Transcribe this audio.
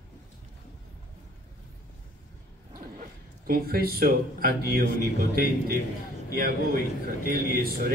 Confesso a Dio Onnipotente e a voi, fratelli e sorelle,